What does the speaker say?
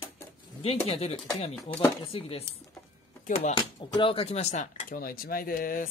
元気が出る絵手紙、大場康之です。今日はオクラを描きました。今日の一枚です。